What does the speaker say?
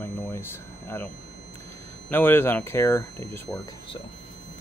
Noise. I don't know what it is. I don't care. They just work. So.